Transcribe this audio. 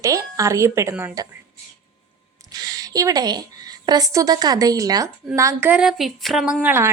അറിയപ്പെടുന്നുണ്ട്. ഇവിടെ പ്രസ്തുത കഥയിൽ നഗരവിഭ്രമങ്ങളാണ്.